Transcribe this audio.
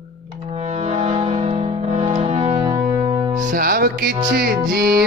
सब किश।